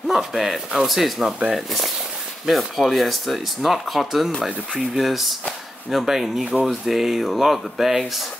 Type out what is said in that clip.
Not bad. I would say it's not bad. It's made of polyester. It's not cotton like the previous, you know, back in Nigo's day, a lot of the bags.